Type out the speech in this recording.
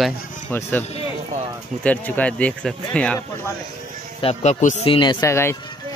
और सब उतर चुका है, देख सकते हैं आप सबका कुछ सीन ऐसा गाइस।